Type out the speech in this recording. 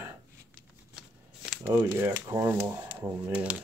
Oh yeah, caramel. Oh man.